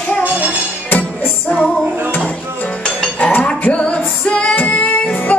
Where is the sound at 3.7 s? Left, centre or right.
Left.